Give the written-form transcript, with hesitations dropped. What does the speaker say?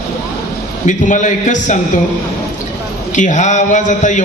मी तुम्हाला एकच सांगतो की हा आवाज आता.